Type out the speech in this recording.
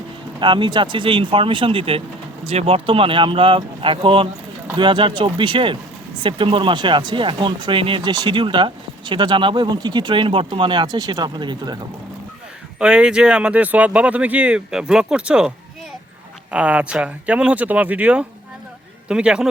আমি চাচ্ছি যে ইনফরমেশন দিতে যে বর্তমানে আমরা এখন 2024-এর সেপ্টেম্বর মাসে আছি। এখন ট্রেনের যে শিডিউলটা সেটা জানাবো এবং কী কী ট্রেন বর্তমানে আছে সেটা আপনাদেরকে একটু দেখাবো। এই যে আমাদের সোয়াদ বাবা, তুমি কি ভ্লগ করছো? আচ্ছা, কেমন হচ্ছে তোমার ভিডিও? তুমি কি এখনো